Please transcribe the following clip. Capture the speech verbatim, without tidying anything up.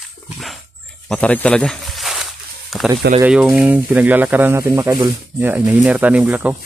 Matarik talaga. Matarik talaga yung pinaglalakaran natin mga idol. Yeah, hinahinay tayo yung lakaw.